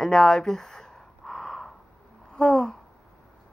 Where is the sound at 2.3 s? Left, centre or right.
Centre.